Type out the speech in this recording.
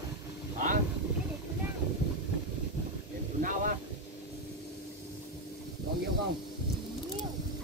Hả? Đến chỗ nào á? Có nhiều không? Nhiều.